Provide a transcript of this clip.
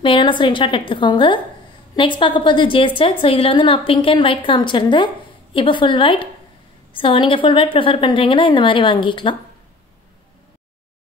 வேணும்னா ஸ்க்ரீன்ஷாட் எடுத்துக்கோங்க. நெக்ஸ்ட் பார்க்க போகிறது ஜேஸ்டர். ஸோ இதில் வந்து நான் pink and white காமிச்சிருந்தேன். இப்போ full white. So நீங்கள் full white prefer பண்ணுறீங்கன்னா இந்த மாதிரி வாங்கிக்கலாம்.